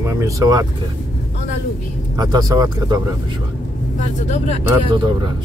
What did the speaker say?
Mamy sałatkę. Ona lubi. A ta sałatka dobra wyszła. Bardzo dobra. Bardzo dobra.